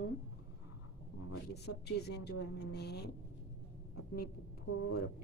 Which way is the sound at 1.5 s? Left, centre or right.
Left.